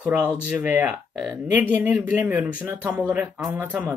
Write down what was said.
Kuralcı veya ne denir bilemiyorum, şuna tam olarak anlatamadım.